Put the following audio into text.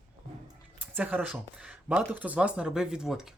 Це хорошо. Багато хто з вас наробив відводки.